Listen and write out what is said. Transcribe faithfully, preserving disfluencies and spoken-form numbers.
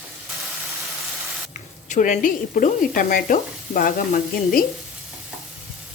చూడండి, ఇప్పుడు ఈ టమాటో బాగా మగ్గింది.